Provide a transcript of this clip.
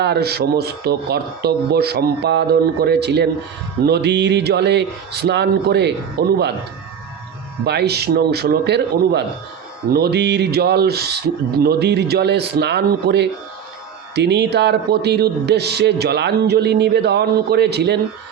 সমস্ত কর্তব্য সম্পাদন করেছিলেন নদীর জলে স্নান করে। অনুবাদ 22 নং শ্লোকের অনুবাদ। নদীর জলে স্নান করে তিনি তার পতির উদ্দেশ্যে জলাঞ্জলি নিবেদন করেছিলেন।